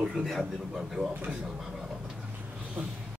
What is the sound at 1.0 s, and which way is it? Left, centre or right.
Speech, right.